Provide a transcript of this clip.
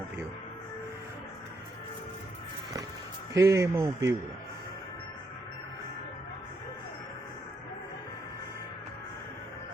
Playmobil.